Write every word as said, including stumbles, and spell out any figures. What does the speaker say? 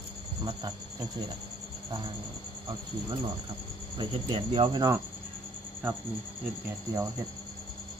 มาตัดจังซี่ล่ะล้างเอาขี้มันออกครับไปเฮ็ดแดดเดียวพี่น้อง ครับนี่เฮ็ดแดดเดียวเฮ็ด